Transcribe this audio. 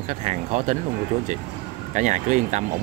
Khách hàng khó tính luôn cô chú anh chị. Cả nhà cứ yên tâm ủng.